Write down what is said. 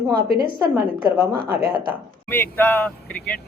આપીને સન્માનિત કરવામાં આવ્યા હતા. એકતા ક્રિકેટ.